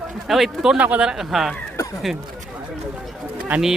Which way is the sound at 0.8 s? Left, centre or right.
Right.